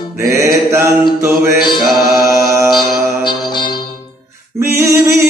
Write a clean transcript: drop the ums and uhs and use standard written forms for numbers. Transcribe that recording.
De tanto besar. Mi